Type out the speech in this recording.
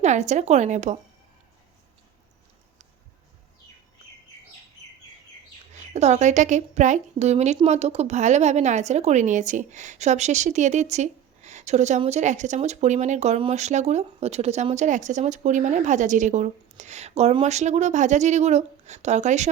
নাড়াচাড়া করে নেব। তরকারিটাকে প্রায় 2 মিনিট মতো খুব ভালোভাবে নাড়াচাড়া করে নিয়েছি। সবশেষে দিয়ে দিচ্ছি ছোটো চামচের 1 চা চামচ পরিমাণের গরম মশলা গুঁড়ো ও ছোটো চামচের 1 চা চামচ পরিমাণের ভাজা জিরে গুঁড়ো। গরম মশলা গুঁড়ো, ভাজা জিরে গুঁড়ো তরকারির।